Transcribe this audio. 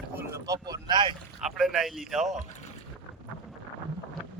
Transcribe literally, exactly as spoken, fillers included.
બપોર નાય, આપણે નાઈ લીધા હો.